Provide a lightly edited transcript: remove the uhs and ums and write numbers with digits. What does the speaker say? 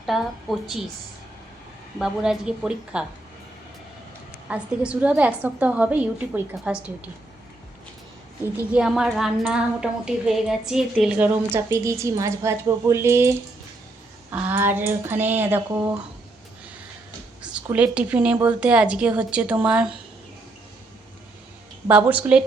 8:25, বাবুর আজকে পরীক্ষা, আজ থেকে শুরু হবে, এক সপ্তাহ হবে ইউটি পরীক্ষা, ফার্স্ট ইউটি। এদিকে আমার রান্না মোটামুটি হয়ে গেছে, তেল গরম চাপিয়ে দিয়েছি মাছ ভাজবো বলে। আর ওখানে দেখো স্কুলের টিফিনে বলতে আজকে হচ্ছে তোমার বাবুর স্কুলের।